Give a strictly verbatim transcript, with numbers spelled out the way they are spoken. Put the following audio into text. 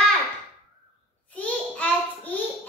C H E.